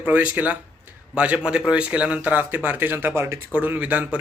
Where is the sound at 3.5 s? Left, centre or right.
Right.